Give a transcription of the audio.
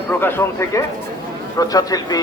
প্রকাশন থেকে প্রচ্ছদ শিল্পী।